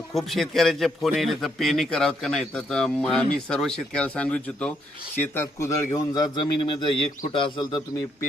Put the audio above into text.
खूप शेतकऱ्याचे फोन येले तर पेरणी करावं का नाही, तर आम्ही सर्व शेतकऱ्याला सांगू इच्छितो, शेतात कुदळ घेऊन जा, जमिनीमध्ये 1 फूट असेल तर तुम्ही.